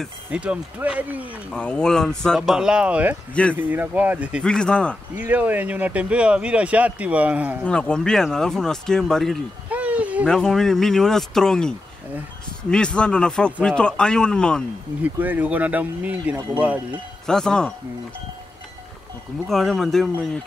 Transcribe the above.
Naitwa Mtweri. Ah, Wolan Sata. Baba lao eh? Yes. Inakuwaje? Fiti sana. Ile leo yenye unatembea bila shati bana. Nakwambia na alafu unasikia baridi. Alafu mimi ni ule strong. Mimi sasa ndo nafaa kuitwa Iron Man. Ni kweli uko na damu mingi nakubali. Sasa nakumbuka wale mandemu wenye.